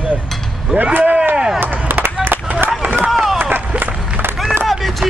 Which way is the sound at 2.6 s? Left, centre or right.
Right.